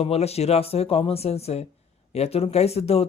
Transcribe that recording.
मला शिरा असतो हे कॉमन सेन्स आहे. याच्यावरून काही सिद्ध होत.